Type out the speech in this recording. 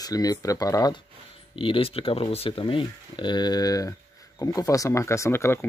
Ele meio que preparado. E irei explicar para você também como que eu faço a marcação daquela.